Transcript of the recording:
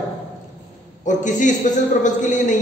और किसी special purpose के लिए नहीं।